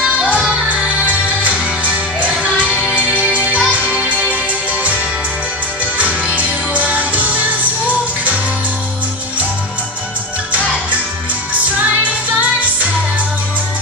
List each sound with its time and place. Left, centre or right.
0.4 s music: right
5.9 s music: right